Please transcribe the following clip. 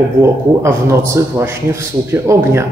Obłoku, a w nocy właśnie w słupie ognia.